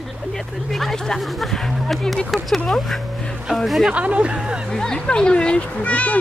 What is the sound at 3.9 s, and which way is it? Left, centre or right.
Speech, right.